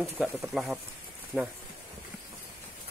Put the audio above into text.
Juga tetap lahap. Nah,